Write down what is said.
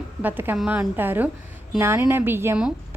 బతుకమ్మ అంటారు. నానిన బియ్యము.